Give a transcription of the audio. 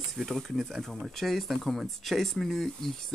Wir drücken jetzt einfach mal Chase, dann kommen wir ins Chase-Menü. Ich